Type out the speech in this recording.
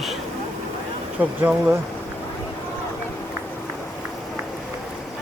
Çok canlı.